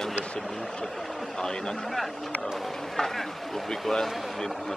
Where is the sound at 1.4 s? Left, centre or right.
Centre.